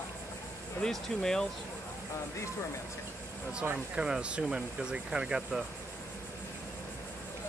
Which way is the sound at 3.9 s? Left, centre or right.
Centre.